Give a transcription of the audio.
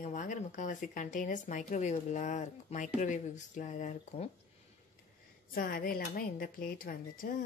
வாங்குகிற முக்கால்வாசி கண்டெய்னர்ஸ் மைக்ரோவேவபிளாக இருக்கும், மைக்ரோவேவ் யூஸ்ஃபுல்லாக தான் இருக்கும். ஸோ அது இல்லாமல் இந்த பிளேட் வந்துட்டு.